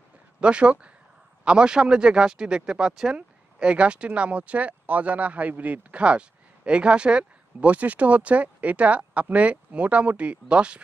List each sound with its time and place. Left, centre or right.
0.4 s speech: centre